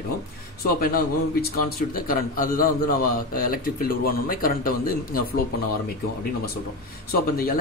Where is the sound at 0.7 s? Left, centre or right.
Left.